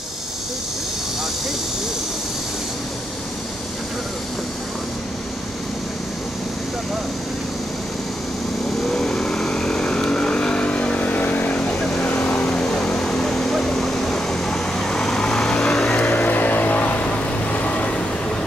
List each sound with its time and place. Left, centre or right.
8.9 s vehicle: centre; by 11.5 s left
12.2 s vehicle: left
15.9 s vehicle: left